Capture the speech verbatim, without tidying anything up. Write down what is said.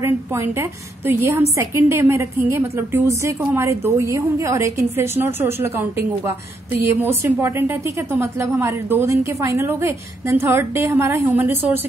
Point है, तो ये हम सेकंड डे में रखेंगे, मतलब ट्यूसडे को हमारे दो ये होंगे और एक इन्फ्लेशन और सोशल अकाउंटिंग होगा, तो ये मोस्ट इंपॉर्टेंट है, ठीक है। तो मतलब हमारे दो दिन के फाइनल हो गए। Then third day हमारा ह्यूमन रिसोर्स।